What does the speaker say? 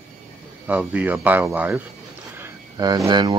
of the BioLive, and then